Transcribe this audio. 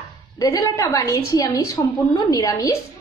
রেজালাটা বানিয়েছি আমি সম্পূর্ণ নিরামিষ।